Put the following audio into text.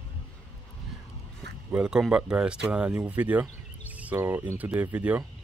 Welcome back guys to another new video. So in today's video,